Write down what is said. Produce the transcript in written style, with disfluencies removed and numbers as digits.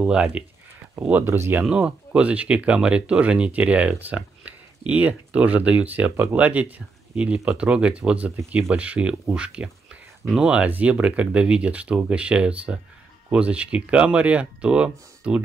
Гладить. Вот, друзья, но козочки камари тоже не теряются. И тоже дают себя погладить или потрогать вот за такие большие ушки. Ну а зебры, когда видят, что угощаются козочки камари, то тут